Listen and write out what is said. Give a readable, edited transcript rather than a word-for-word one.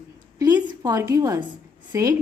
Please forgive us, said.